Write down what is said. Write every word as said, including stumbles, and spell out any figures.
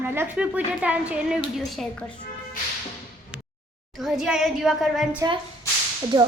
લક્ષ્મી પૂજન થવાનું છે, એનો વિડીયો શેર કરશું. તો હજી અહીંયા દીવા કરવાના છે જો.